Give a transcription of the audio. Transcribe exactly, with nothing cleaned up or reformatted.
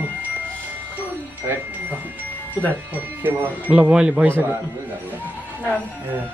उता। ल, मैले भइसक्यो। ए।